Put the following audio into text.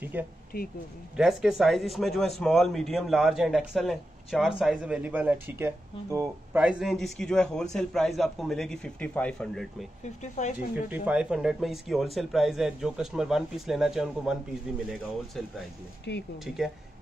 ठीक है। ठीक हो गया। ड्रेस के साइज इसमें जो है small, medium, large and XL है, चार साइज अवेलेबल है, ठीक है। तो प्राइस रेंज इसकी जो है होलसेल प्राइस आपको मिलेगी 5500 में। 5500। जी, 5500 में इसकी होलसेल प्राइस है। जो customer one piece लेना चाहे उनको वन पीस भी मिलेगा होलसेल प्राइस में। ठीक हो। ठीक है।